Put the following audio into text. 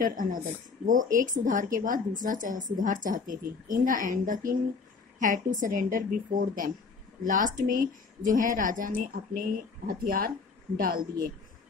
Another. वो एक सुधार के बाद दूसरा सुधार चाहते थे। In the end, the king had to surrender before them. Last में जो है राजा ने अपने हथियार डाल दिए।